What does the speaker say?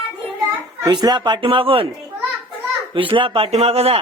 विसल्या पाठीमागून, विसल्या पाठीमाग जा.